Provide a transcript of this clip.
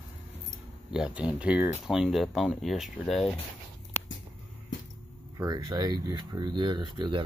Got the interior cleaned up on it yesterday. For its age, it's pretty good. I still got